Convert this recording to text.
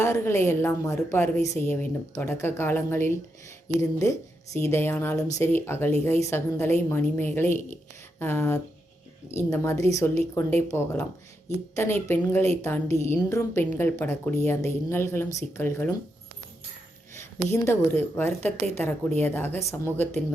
வரலாறுகளை எல்லாம் மறுபார்வை செய்ய வேண்டும். தொடக்க காலங்களில் இருந்து சீதையானாலும் சரி, அகலிகை, சகுந்தலை, மணிமேகலை, இந்த மாதிரி சொல்லிக்கொண்டே போகலாம். இத்தனை பெண்களை தாண்டி இன்றும் பெண்கள் படக்கூடிய அந்த இன்னல்களும் சிக்கல்களும் மிகுந்த ஒரு வருத்தத்தை தரக்கூடியதாக சமூகத்தின்.